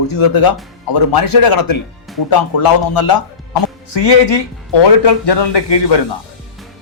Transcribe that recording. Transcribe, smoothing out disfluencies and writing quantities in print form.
ഒഴിച്ചു നിർത്തുക. അവർ മനുഷ്യരുടെ ഗണത്തിൽ കൂട്ടാൻ കൊള്ളാവുന്ന ഒന്നല്ല. CAG auditor ജനറലിന്റെ കീഴിൽ വരുന്ന